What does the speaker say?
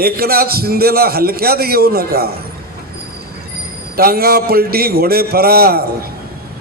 एकनाथ शिंदेला हलक्यात घेऊ नका. टांगा पलटी घोडे फरार.